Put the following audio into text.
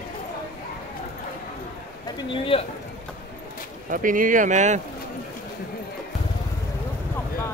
Happy New Year! Happy New Year, man.